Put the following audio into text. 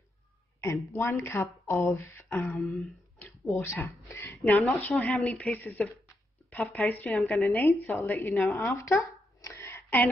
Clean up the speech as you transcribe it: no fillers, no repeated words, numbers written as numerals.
And 1 cup of water. Now I'm not sure how many pieces of puff pastry I'm going to need, so I'll let you know after. And